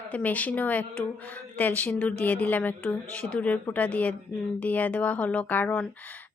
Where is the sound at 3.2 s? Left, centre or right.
Left.